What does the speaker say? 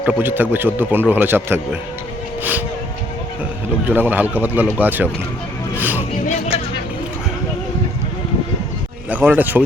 প্রচুর থাকবে, 14-15 ভালো চাপ থাকবে। লোকজন এখন হালকা পাতলা লোক আছে এখন। এখন একটা ছবি।